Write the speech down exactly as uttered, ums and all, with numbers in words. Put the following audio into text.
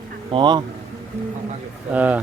อ๋อ เออ